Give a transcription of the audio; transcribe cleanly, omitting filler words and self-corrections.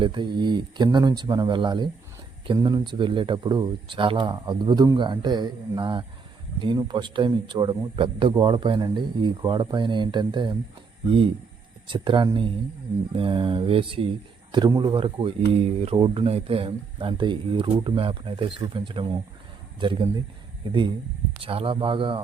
అయితే ఈ కింద నుంచి మనం వెళ్ళాలి. కింద నుంచి వెళ్ళేటప్పుడు చాలా అద్భుతంగా, అంటే నేను ఫస్ట్ టైం ఇది చూడము. పెద్ద గోడ పైన అండి. ఈ గోడ పైన ఏంటంటే ఈ చిత్రాన్ని వేసి తిరుమల వరకు ఈ రోడ్డునైతే, అంటే ఈ రూట్ మ్యాప్ని అయితే చూపించడము జరిగింది. ఇది చాలా బాగా.